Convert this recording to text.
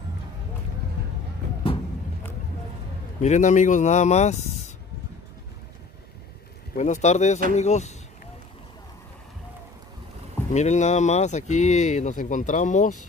Miren, amigos, nada más. Buenas tardes, amigos. Miren nada más, aquí nos encontramos.